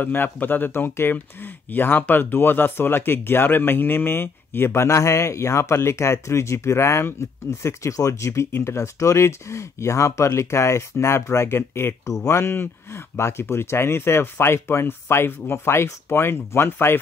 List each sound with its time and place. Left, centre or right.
0.0 s speech: left
0.7 s speech: left
8.5 s speech: left